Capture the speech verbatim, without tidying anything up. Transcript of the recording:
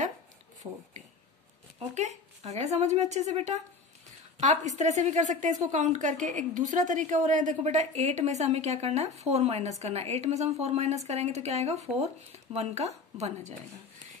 Forty. Okay, आ गया समझ में अच्छे से बेटा? आप इस तरह से भी कर सकते हैं इसको काउंट करके। एक दूसरा तरीका हो रहा है, देखो बेटा एट में से हमें क्या करना है, फोर माइनस करना है। एट में से हम फोर माइनस करेंगे तो क्या आएगा, फोर, वन का वन आ जाएगा।